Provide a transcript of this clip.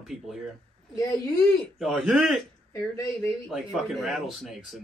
People here. Yeah, yeet. Oh, yeah. Every day, baby. Like fucking rattlesnakes.